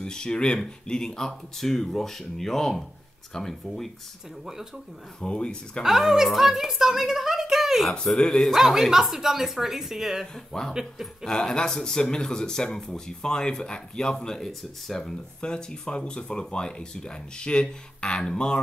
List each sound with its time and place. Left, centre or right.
0.0 s speech: left
5.2 s speech: left
5.8 s a woman's voice: centre
8.2 s speech: centre
8.5 s a woman's voice: centre
10.3 s speech: centre
10.7 s a woman's voice: centre
11.2 s speech: centre